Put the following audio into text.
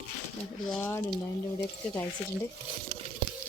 ഒരുപാടുണ്ട്, അതിന്റെ ഇവിടെയൊക്കെ കഴിച്ചിട്ടുണ്ട്.